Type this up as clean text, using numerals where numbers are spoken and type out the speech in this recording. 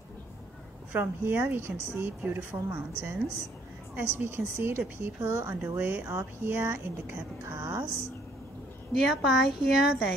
From here we can see beautiful mountains, as we can see the people on the way up here in the cable cars. Nearby here there